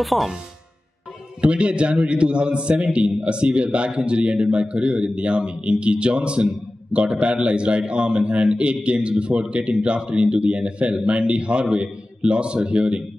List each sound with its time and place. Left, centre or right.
0.0 s speech: centre
1.4 s a man's voice: right